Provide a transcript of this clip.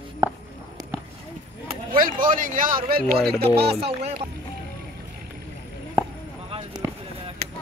Well bowling, yaar, well bowling. Wide ball.